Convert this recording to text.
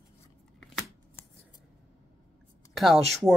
Kyle Schwarber.